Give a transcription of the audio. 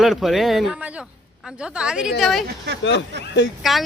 ફરે એની. આમાં જો, આમ જો તો આવી રીતે હોય. કાવી.